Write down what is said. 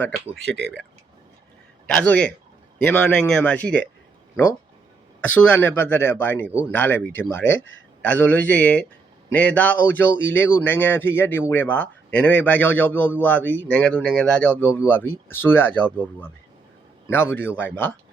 တစ်ခုဖြစ်တယ်ဗျ။ဒါဆိုရင်မြန်မာနိုင်ငံမှာရှိတဲ့နော်အစိုးရနဲ့ပတ်သက်တဲ့အပိုင်းတွေကိုနားလည်ပြီးထင်ပါတယ်ဒါဆိုလို့ရှိရင်နယ်သားအုပ်ချုပ်ဤလေးခုနိုင်ငံအဖြစ်ရပ်တည်မှုတွေမှာနယ်နိမိတ်ပိုင်းခြားကြောင်းပြောပြီးသွားပြီ၊နိုင်ငံသူနိုင်ငံသားကြောင်းပြောပြီးသွားပြီ၊အစိုးရအကြောင်းပြောပြီးသွားပြီ။နောက်ဗီဒီယိုဖိုင်မှာ။